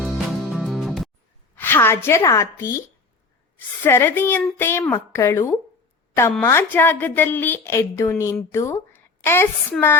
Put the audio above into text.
ಹಾಜರಾತಿ. ಸರದಿಯಂತೆ ಮಕ್ಕಳು ತಮ್ಮ ಜಾಗದಲ್ಲಿ ಎದ್ದು ನಿಂತು ಎಸ್.